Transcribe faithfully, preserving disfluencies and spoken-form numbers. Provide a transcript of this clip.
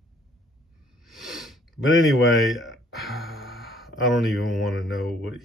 But anyway, I don't even want to know what